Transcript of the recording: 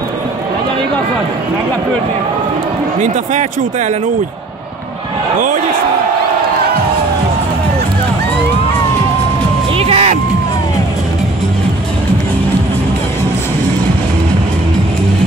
Legyen igazad, meglepődnék. Mint a Felcsút ellen úgy. Úgy is van. Igen!